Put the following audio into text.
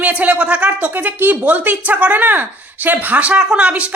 মেয়ে ছেলে কোথাকার, তোকে যে কি বলতে ইচ্ছা করে না, সে ভাষা এখনো আবিষ্কার।